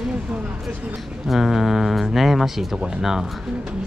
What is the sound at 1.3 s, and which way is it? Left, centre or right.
Speech, centre.